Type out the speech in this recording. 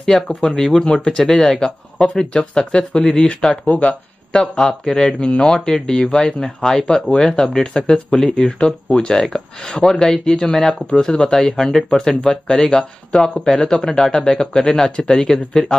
आपका phone reboot mode पे चले जाएगा और फिर जब सक्सेसफुली रीस्टार्ट होगा तब आपके Redmi Note 8 device में HyperOS update successfully install हो जाएगा। और गाइस ये जो मैंने आपको प्रोसेस बताई 100% वर्क करेगा। तो आपको पहले तो अपना डाटा बैकअप कर लेना अच्छे तरीके से, फिर।